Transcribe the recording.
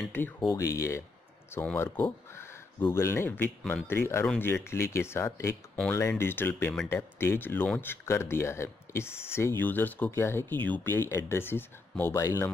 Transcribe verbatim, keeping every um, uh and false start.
Entry हो गई है। सोमवार को गूगल ने वित्त मंत्री अरुण जेटली के साथ एक online digital payment app Tej launch कर दिया है। इससे यूजर्स को क्या है कि U P I addresses, mobile number.